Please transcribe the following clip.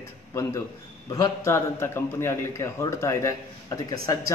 ಒಂದು ಬೃಹತ್ತಾದಂಥ ಕಂಪನಿ ಆಗಲಿಕ್ಕೆ ಹೊರಡ್ತಾ ಇದೆ. ಅದಕ್ಕೆ ಸಜ್ಜ.